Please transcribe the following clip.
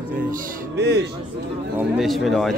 5. 15 million.